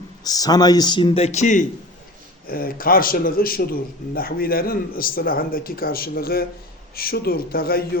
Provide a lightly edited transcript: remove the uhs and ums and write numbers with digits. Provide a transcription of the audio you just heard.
Sanayisindeki karşılığı şudur. Nahvilerin ıstılahındaki karşılığı şudur. Tegayyür.